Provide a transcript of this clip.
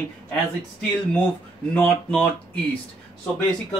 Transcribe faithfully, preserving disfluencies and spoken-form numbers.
as it still move north northeast. So basically.